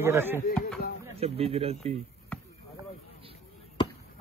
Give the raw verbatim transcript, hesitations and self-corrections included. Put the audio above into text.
छब्बीस तिरासी।